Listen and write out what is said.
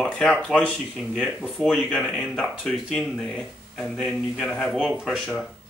Like how close you can get before you're going to end up too thin there, and then you're going to have oil pressure.